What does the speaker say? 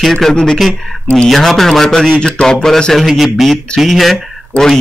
Share कर दूं। देखें यहाँ पर हमारे पास ये जो टॉप वाला सेल है ये B3 है और।